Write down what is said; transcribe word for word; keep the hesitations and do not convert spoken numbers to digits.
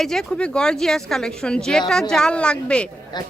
এই যে খুবই গর্জিয়াস কালেকশন, যেটা যার লাগবে। এক।